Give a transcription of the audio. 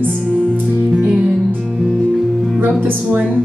And wrote this one.